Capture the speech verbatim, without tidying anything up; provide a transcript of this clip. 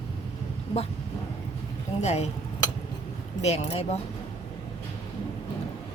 บ่ จังใด แบ่งได้บ่?